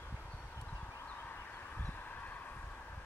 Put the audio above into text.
(no speech)